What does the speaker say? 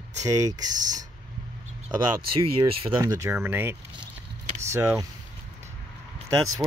Takes about 2 years for them to germinate. So that's where